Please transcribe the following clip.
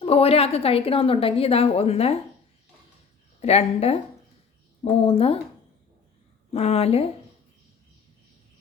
അപ്പോൾ ഒരാൾക്ക് കഴിക്കണമെന്നുണ്ടെങ്കിൽ ഇതാ 1, 2, 3, 4.